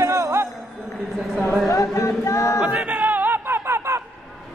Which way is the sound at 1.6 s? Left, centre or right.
Left.